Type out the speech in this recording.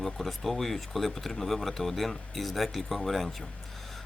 Використовують, коли потрібно вибрати один із декількох варіантів.